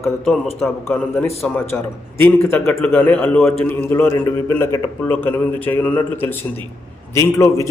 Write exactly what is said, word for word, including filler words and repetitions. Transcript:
కథతో ముస్తాబు కానుందని సమాచారం. దీనికి తగ్గట్లుగానే అల్లు అర్జున్ ఇందులో రెండు విభిన్న గెటప్పుల్లో కనువిందు చేయనున్నట్లు తెలిసింది. దీంట్లో.